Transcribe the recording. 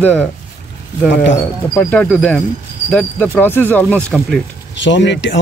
The patta to them, that the process is almost complete. So how